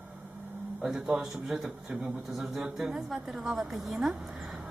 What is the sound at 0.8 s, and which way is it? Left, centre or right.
A man's voice, centre.